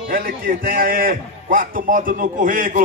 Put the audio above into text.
Ele que tem aí 4 motos no currículo.